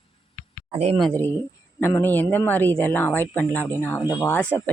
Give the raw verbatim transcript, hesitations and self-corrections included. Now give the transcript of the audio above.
அதே மாதிரி நம்ம இன்னும் எந்த மாதிரி இதெல்லாம் அவாய்ட் பண்ணலாம் அப்படின்னா, இந்த வாசப்படி.